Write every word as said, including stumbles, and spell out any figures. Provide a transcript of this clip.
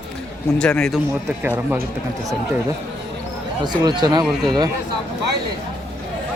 ಮುಂಜಾನೆ ಐದು ಮೂವತ್ತಕ್ಕೆ ಆರಂಭ ಆಗಿರ್ತಕ್ಕಂಥ ಸಂತೆ ಇದು. ಹಸುಗಳು ಚೆನ್ನಾಗಿ ಬರ್ತಿದೆ.